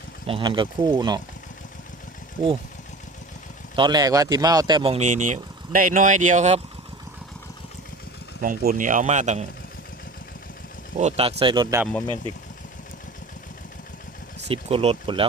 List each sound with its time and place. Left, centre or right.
0.3 s speech: right
3.8 s speech: centre
8.4 s speech: right
10.9 s speech: right
14.4 s speech: right